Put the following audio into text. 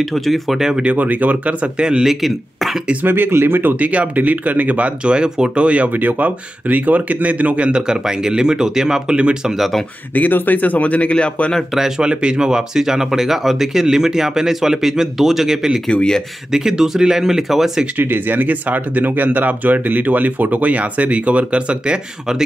हो चुकी फोटो या वीडियो को रिकवर कर सकते हैं, लेकिन इसमें भी एक लिमिट होती है कि आप डिलीट करने के बाद जो है फोटो या वीडियो को आप रिकवर कितने दिनों के अंदर कर पाएंगे, लिमिट होती है। मैं आपको लिमिट समझाता हूँ। देखिए दोस्तों, इसे समझने के लिए आपको है ना ट्रैश वाले पेज में वापसी जाना पड़ेगा और देखिए लिमिट यहाँ पे ना इस वाले पेज में दो जगह पे लिखी हुई है। देखिए दूसरी लाइन में लिखा हुआ है 60 डेज, यानी कि 60 दिनों के अंदर आप जो है डिलीट वाली फोटो को यहाँ से रिकवर कर सकते हैं। और